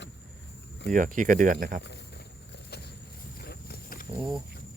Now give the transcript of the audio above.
เหยื่อขี้กระเดือนนะครับ โอ้